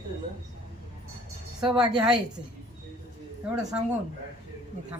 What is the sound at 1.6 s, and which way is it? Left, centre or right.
Speech, centre.